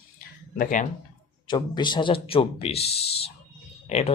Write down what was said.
দেখেন 24,024, এটা।